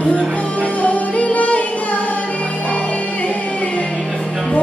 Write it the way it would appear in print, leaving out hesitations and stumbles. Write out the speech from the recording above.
তোর লাইগা রে।